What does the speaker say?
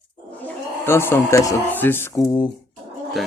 To są też od zysku.